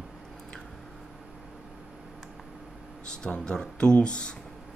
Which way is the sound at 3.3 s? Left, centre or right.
Centre.